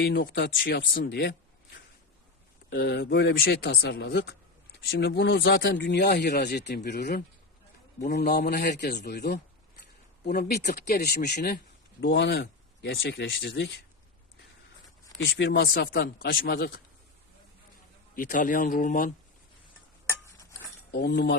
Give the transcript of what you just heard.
Nokta atışı yapsın diye böyle bir şey tasarladık. Şimdi bunu zaten dünya ihraç ettiğim bir ürün. Bunun namını herkes duydu. Bunun bir tık gelişmişini Doğan'ı gerçekleştirdik. Hiçbir masraftan kaçmadık. İtalyan rulman 10 numara.